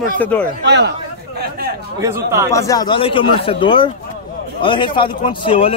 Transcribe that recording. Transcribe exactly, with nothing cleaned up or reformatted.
Amortecedor. Olha lá. O resultado. Rapaziada, olha aqui o amortecedor. Olha o resultado que aconteceu, olha.